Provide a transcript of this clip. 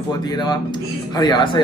තියෙනවා. හරි ආසයි.